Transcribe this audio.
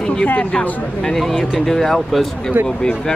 Anything you can do to help us, it will be very.